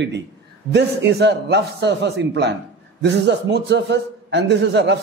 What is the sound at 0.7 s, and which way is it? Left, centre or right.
A man's voice, right.